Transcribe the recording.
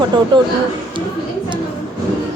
Photo উঠবো।